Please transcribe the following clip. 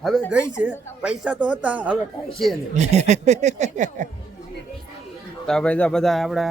હવે ગઈ છે, પૈસા તો હતા, હવે કાંઈ છે નહીં. તો ભાઈ જો બધા આપણે.